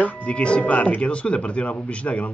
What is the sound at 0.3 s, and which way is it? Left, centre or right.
Speech, left.